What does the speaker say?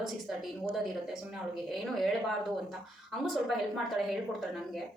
6:30 ಓದೋದಿರುತ್ತೆ. ಸುಮ್ಮನೆ ಅವಳಿಗೆ ಏನೂ ಹೇಳ್ಬಾರ್ದು ಅಂತ. ಹಂಗೂ ಸ್ವಲ್ಪ ಹೆಲ್ಪ್ ಮಾಡ್ತಾಳೆ, ಹೇಳ್ಕೊಡ್ತಾಳೆ ನನಗೆ.